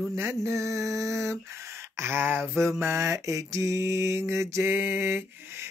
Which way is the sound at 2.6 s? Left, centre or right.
Right.